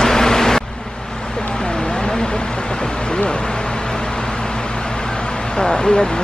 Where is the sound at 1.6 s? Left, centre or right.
Left.